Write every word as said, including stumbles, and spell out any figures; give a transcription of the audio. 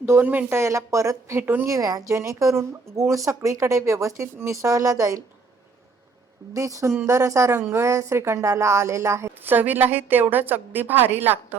दोन मिनटं याला परत फेटून घेऊया, जेणेकरून गूळ सगळीकडे व्यवस्थित मिसळला जाईल. अगदी सुंदर असा रंग या श्रीखंडाला आलेला आहे. चवीलाही तेवढंच अगदी भारी लागतं.